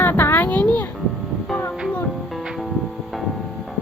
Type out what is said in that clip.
น้าตาไงเนี่ย ปากหมด